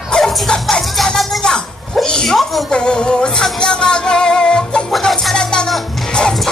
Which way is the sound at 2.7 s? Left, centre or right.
Centre.